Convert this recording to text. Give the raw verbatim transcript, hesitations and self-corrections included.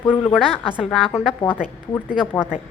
పురుగులు కూడా అసలు రాకుండా పోతాయి, పూర్తిగా పోతాయి.